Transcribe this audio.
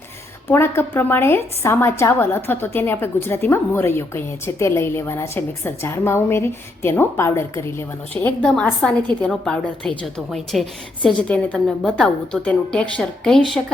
પોણા કપ પ્રમાણે સામા ચાવલ અથવા તો તેને આપણે ગુજરાતીમાં મોરૈયો કહીએ છીએ, તે લઈ લેવાના છે. મિક્સર જારમાં ઉમેરી તેનો પાવડર કરી લેવાનો છે. એકદમ આસાનીથી તેનો પાવડર થઈ જતો હોય છે. સેજ તેને તમને બતાવવું તો તેનું ટેક્સચર કહી શકાય.